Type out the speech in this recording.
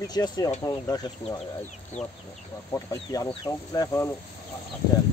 Tinha assim, ó, com um gancho assim, ó, aí uma ponta para enfiar no chão, levando a tela.